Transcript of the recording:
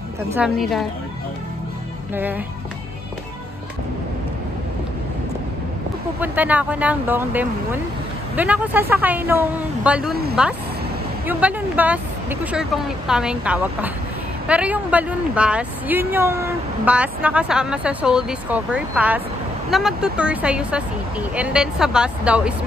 감사합니다. 네. Pupunta na ako ng Dongdaemun. Doon ako sasakay nung balloon bus. Yung balloon bus, di ko sure kung tama yung tawag ko. Pero yung balloon bus, yun yung bus na kasama sa Seoul Discover Pass na magtutour sa'yo sa city. And then sa bus daw is